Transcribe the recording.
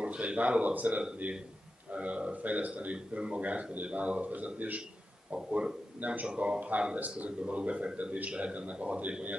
Hogyha egy vállalat szeretné fejleszteni önmagát, vagy egy vállalatvezetés, akkor nem csak a hard eszközökbe való befektetés lehet ennek a hatékony.